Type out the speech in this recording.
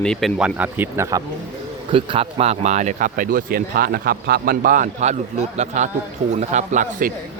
นี้เป็นวันอาทิตย์นะครับ คึกคักมากมายเลยครับ ไปด้วยเสียนพระนะครับ พระบ้านๆพระหลุดๆราคาถูกๆนะครับ หลักสิบ